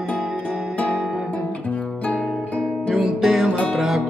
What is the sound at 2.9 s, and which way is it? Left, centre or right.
Music, centre.